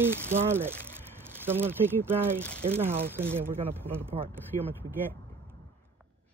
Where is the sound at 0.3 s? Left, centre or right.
Centre.